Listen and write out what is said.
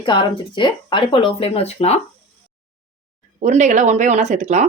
ஆரம்பிச்சிருச்சு. அடுப்பை லோ ஃப்ளேமில் வச்சுக்கலாம். உருண்டைகளை ஒன் பை ஒன்னாக சேர்த்துக்கலாம்.